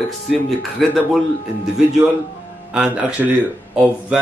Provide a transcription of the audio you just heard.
Extremely credible individual and actually of